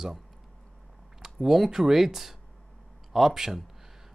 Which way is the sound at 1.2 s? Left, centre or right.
Centre.